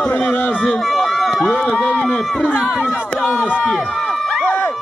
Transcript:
Prvi razred i ove godine prvi put stao na skije.